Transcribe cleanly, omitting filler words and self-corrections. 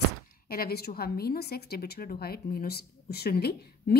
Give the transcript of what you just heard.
Eller hvis du har minus x, det betyder, at du har et minus usynligt.